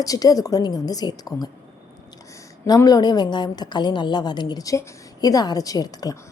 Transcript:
அரைச்சிட்டு அது கூட நீங்கள் வந்து சேர்த்துக்கோங்க. நம்மளுடைய வெங்காயம் தக்காளி நல்லா வதங்கிடுச்சு. இதை அரைச்சி எடுத்துக்கலாம்.